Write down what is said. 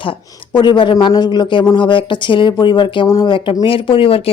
পরিবারের মানুষগুলো কেমন হবে, একটা ছেলের পরিবার কেমন হবে, একটা মেয়ের পরিবার।